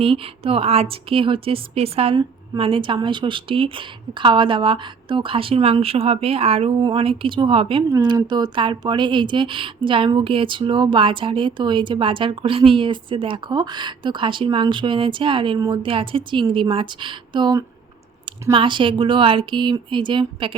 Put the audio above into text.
তো আজকে হচ্ছে স্পেশাল, মানে জামাই ষষ্ঠী খাওয়া দাওয়া। তো খাসির মাংস হবে, আরও অনেক কিছু হবে। তো তারপরে এই যে জামাইবাবু গিয়েছিলো বাজারে, তো এই যে বাজার করে নিয়ে এসছে দেখো। তো খাসির মাংস এনেছে, আর এর মধ্যে আছে চিংড়ি মাছ। তো মা সেগুলো আর কি এই যে প্যাকেট।